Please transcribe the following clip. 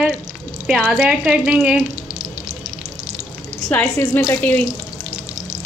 प्याज ऐड कर देंगे स्लाइसेस में कटी हुई।